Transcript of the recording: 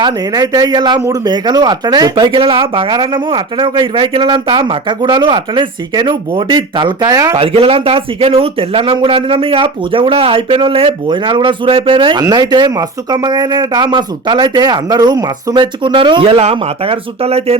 నేనైతే ఇలా 3 మేకలు, అట్లనే 30 కిలోల బగారన్నము, అట్లనే ఒక 20 కిలోలంతా మక్క గుడలు, అట్లనే చికెను, బోటి, తలకాయ, 10 కిలోలంతా చికెను, తెల్లన్నం కూడా వండినాం. ఇక పూజ కూడా అయిపోయిన వాళ్ళే భోజనాలు కూడా సురు అయిపోయినాయి. అన్నైతే మస్తు కమ్మగాయనట. మా చుట్టాలైతే అందరూ మస్తు మెచ్చుకున్నారు. ఇలా మా అత్తగారి చుట్టాలైతే.